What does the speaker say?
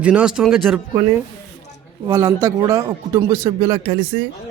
దినోత్సవంగా జరుపుకొని వాళ్ళంతా కూడా ఒక కుటుంబ సభ్యులా కలిసి.